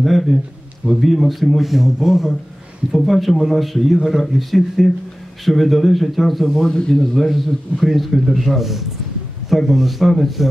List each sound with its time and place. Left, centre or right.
0.0 s speech: centre
6.7 s speech: centre
7.2 s speech: centre